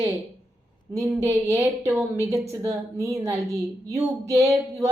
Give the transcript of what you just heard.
നിന്റെ ഏറ്റവും മികച്ചത് നീ നൽകി. You gave your.